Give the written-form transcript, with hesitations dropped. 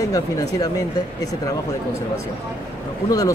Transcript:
Tengan financieramente ese trabajo de conservación. Uno de los